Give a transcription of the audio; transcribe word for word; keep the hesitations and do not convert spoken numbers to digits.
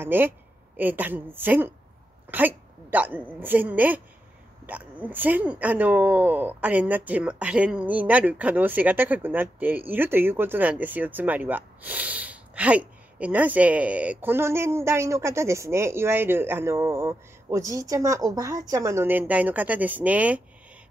ね、えー、断然、はい、断然ね、断然、あのー、あれになって、あれになる可能性が高くなっているということなんですよ、つまりは。はい。えなぜ、この年代の方ですね、いわゆる、あのー、おじいちゃま、おばあちゃまの年代の方ですね。